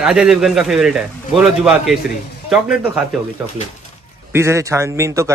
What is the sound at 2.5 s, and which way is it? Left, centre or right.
Speech, centre.